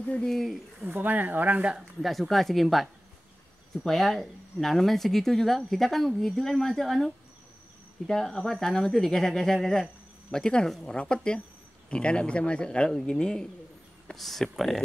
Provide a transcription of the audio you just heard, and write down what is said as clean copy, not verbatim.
Itu di umpamanya orang tidak suka segi empat, supaya tanaman segitu juga kita kan gitu kan masuk anu kita apa tanaman itu digeser-geser geser, berarti kan rapat ya, kita tidak bisa masuk kalau begini. Sip, Pak ya.